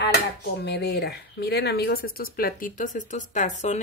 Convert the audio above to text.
A la comedera. Miren, amigos, estos platitos, estos tazones.